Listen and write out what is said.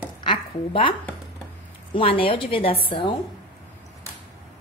A cuba, um anel de vedação.